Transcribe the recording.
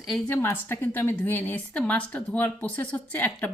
এই যে মাছটা কিন্তু আমি ধুয়ে নিয়েছি। তো মাছটা ধোয়ার প্রসেস হচ্ছে একটা